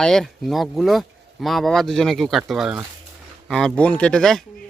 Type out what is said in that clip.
পায়ের নখগুলো মা বাবা দুজনে কেউ কাটতে পারে না, আমার বোন কেটে দেয়।